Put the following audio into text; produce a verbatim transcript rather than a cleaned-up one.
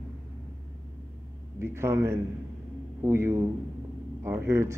Becoming who you are here to.